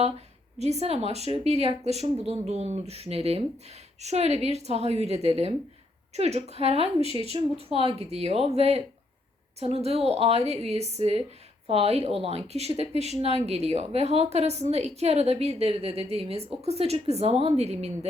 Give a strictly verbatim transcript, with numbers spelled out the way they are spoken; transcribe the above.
Cinsel amaçlı bir yaklaşım bulunduğunu düşünelim. Şöyle bir tahayyül edelim. Çocuk herhangi bir şey için mutfağa gidiyor ve tanıdığı o aile üyesi fail olan kişi de peşinden geliyor ve halk arasında iki arada bir derede dediğimiz o kısacık bir zaman diliminde.